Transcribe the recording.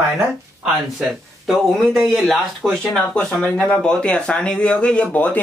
Final answer. तो उम्मीद है ये लास्ट क्वेश्चन आपको समझने में बहुत ही आसानी हुई होगी। ये बहुत ही